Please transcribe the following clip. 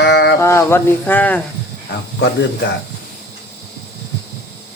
บ ค่ะสวัสดีค่ะ เอาก่อนอื่นก็